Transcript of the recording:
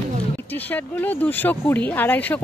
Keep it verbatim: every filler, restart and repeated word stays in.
টি শার্টগুলো দুশো কুড়ি, আড়াইশো।